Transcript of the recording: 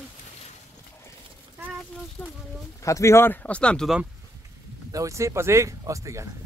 Hát most nem hallom. Hát vihar, azt nem tudom. De hogy szép az ég, azt igen.